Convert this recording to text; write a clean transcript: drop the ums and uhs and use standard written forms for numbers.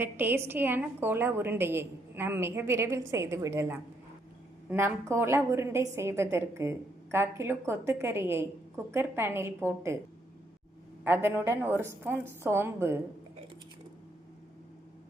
இந்த டேஸ்டியான கோலா உருண்டையை நாம் மிக விரைவில் செய்து விடலாம். நாம் கோலா உருண்டை செய்வதற்கு 1/4 கிலோ கொத்துக்கறியை குக்கர் பேனில் போட்டு அதனுடன் ஒரு ஸ்பூன் சோம்பு,